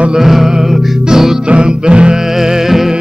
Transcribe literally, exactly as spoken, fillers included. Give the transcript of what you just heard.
Rolando também.